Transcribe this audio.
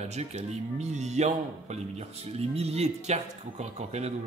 Magic, les millions, pas les millions, les milliers de cartes qu'on connaît.